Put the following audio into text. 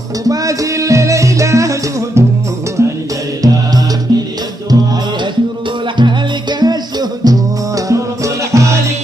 وبازل للإله جهده. الجيلان من يده. شرب الحالك الشهد. شرب الحالك.